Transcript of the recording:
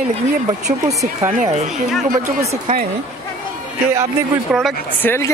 लेकिन ये बच्चों को सिखाने आए कि उनको बच्चों को सिखाएं कि आपने कोई प्रोडक्ट सेल के।